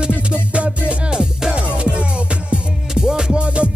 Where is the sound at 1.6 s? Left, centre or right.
Right.